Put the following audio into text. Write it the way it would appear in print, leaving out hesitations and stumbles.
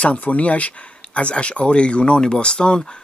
سمفونیش از اشعار یونان باستان.